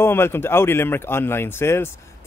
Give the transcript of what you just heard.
Hello and welcome to Audi Limerick Online Sales.